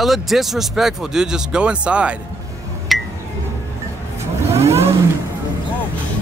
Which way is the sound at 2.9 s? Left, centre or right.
Centre.